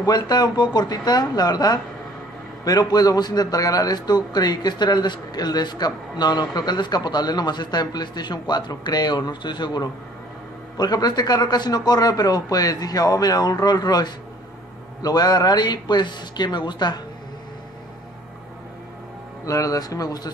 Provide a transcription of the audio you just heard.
Vuelta un poco cortita, la verdad. Pero pues vamos a intentar ganar esto. Creí que este era el descap... No, no, creo que el descapotable nomás está en PlayStation 4, creo, no estoy seguro. Por ejemplo, este carro casi no corre, pero pues dije, oh, mira, un Rolls Royce. Lo voy a agarrar y pues es que me gusta. La verdad es que me gusta.